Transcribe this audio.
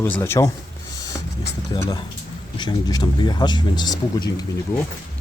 Zleciał. Niestety, ale musiałem gdzieś tam wyjechać, więc z pół godzinki mi nie było.